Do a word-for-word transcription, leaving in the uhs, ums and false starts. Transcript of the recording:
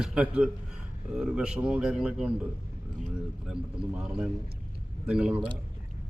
ഒരു ഒരു വിഷമവും കാര്യങ്ങളൊക്കെ ഉണ്ട്. നമ്മൾ എത്രയും പെട്ടെന്ന് മാറണമെന്ന് നിങ്ങളും കൂടെ.